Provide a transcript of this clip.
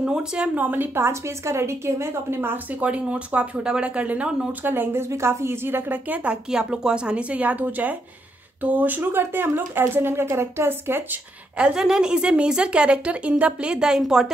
Notes है हम normally 5 page का रेडी किए हुए हैं, तो अपने मार्क्स के अकॉर्डिंग नोट्स को आप छोटा बड़ा कर लेना और नोट्स का लैंग्वेज भी काफ़ी ईजी रख रखे हैं ताकि आप लोग को आसानी से याद हो जाए। तो शुरू करते हैं हम लोग एल्जरनन का character sketch. Algernon is a major character in the play the Importance।